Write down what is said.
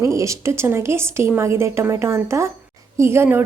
ಎಷ್ಟು ಚೆನ್ನಾಗಿ ಸ್ಟೀಮ್ ಆಗಿದೆ ಟೊಮೆಟೊ ಅಂತ. ಈಗ ನೋಡಿ.